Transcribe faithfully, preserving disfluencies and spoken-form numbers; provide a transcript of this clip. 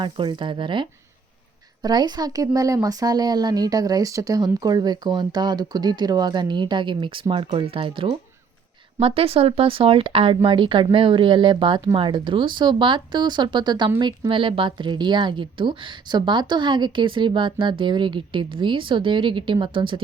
ಮಾಡ್ಕೊಳ್ತಾ ಇದ್ದಾರೆ. ರೈಸ್ ಹಾಕಿದ ಮೇಲೆ ಮಸಾಲೆ ಎಲ್ಲ ನೀಟಾಗಿ ರೈಸ್ ಜೊತೆ ಹೊಂದ್ಕೊಳ್ಬೇಕು ಅಂತ ಅದು ಕುದೀತಿರುವಾಗ ನೀಟಾಗಿ ಮಿಕ್ಸ್ ಮಾಡ್ಕೊಳ್ತಾ ಇದ್ರು. ಮತ್ತು ಸ್ವಲ್ಪ ಸಾಲ್ಟ್ ಆ್ಯಡ್ ಮಾಡಿ ಕಡಿಮೆ ಉರಿಯಲ್ಲೇ ಬಾತ್ ಮಾಡಿದ್ರು. ಸೊ ಬಾತು ಸ್ವಲ್ಪ ಹೊತ್ತು ದಮ್ಮಿಟ್ಟ ಮೇಲೆ ಬಾತ್ ರೆಡಿ ಆಗಿತ್ತು. ಸೊ ಬಾತು ಹಾಗೆ ಕೇಸರಿ ಬಾತ್ನ ದೇವ್ರಿಗೆ ಇಟ್ಟಿದ್ವಿ. ಸೊ ದೇವ್ರಿಗಿಟ್ಟು ಮತ್ತೊಂದು ಸತಿ.